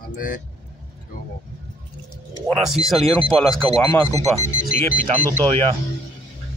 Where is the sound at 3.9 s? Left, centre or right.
Centre.